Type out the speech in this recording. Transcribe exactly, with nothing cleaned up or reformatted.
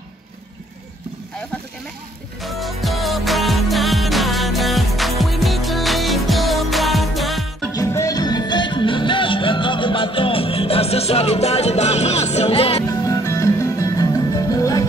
Aí eu faço o quê mesmo? Te beijo, me peito, me beijo, eu toco batom, a sensualidade da raça. É.